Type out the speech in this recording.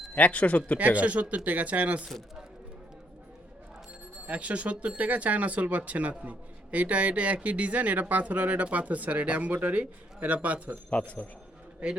170 টাকা। 170 টাকা China soul, 170 টাকা চায়না সোল পাচ্ছেন আপনি। এটা একই ডিজাইন, এটা পাথর আর এটা পাথর ছাড়া, এটা এমব্রয়ডারি, এটা পাথর। পাথর। এটা।